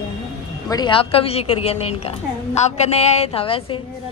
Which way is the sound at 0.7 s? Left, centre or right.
Centre.